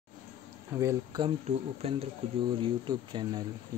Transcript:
Welcome to Upendra Kujur YouTube channel.